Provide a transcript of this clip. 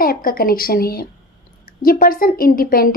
Type का connection है। ये पर्सन इंडिपेंडेंट।